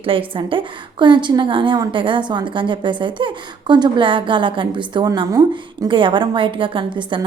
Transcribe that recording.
Lights అంటే కొంచెం చిన్నగానే ఉంటాయి కదా, సో అందుకని చెప్పేసి అయితే కొంచెం బ్లాక్గా అలా కనిపిస్తూ ఉన్నాము. ఇంకా ఎవరం వైట్గా కనిపిస్తున్నా.